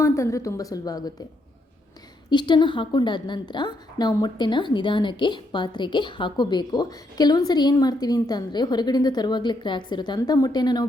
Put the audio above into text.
ಅಂತಂದರೆ ತುಂಬ ಸುಲಭ ಆಗುತ್ತೆ. ಇಷ್ಟನ್ನು ಹಾಕ್ಕೊಂಡಾದ ನಂತರ ನಾವು ಮೊಟ್ಟೆನ ನಿಧಾನಕ್ಕೆ ಪಾತ್ರೆಗೆ ಹಾಕೋಬೇಕು. ಕೆಲವೊಂದು ಸರಿ ಏನು ಮಾಡ್ತೀವಿ ಅಂತಂದರೆ ಹೊರಗಡೆಯಿಂದ ತರುವಾಗಲೇ ಕ್ರ್ಯಾಕ್ಸ್ ಇರುತ್ತೆ, ಅಂಥ ಮೊಟ್ಟೆನ ನಾವು.